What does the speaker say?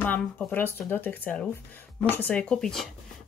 Mam po prostu do tych celów. Muszę sobie kupić.